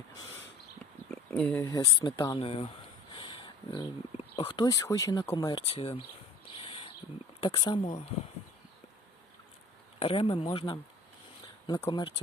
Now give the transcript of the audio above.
З сметаною. Хтось хоче на комерцію. Так само реми можна на комерцію.